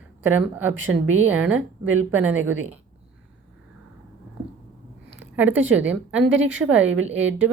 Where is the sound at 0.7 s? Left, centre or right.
Right.